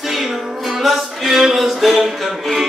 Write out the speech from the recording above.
Las piedras del camino.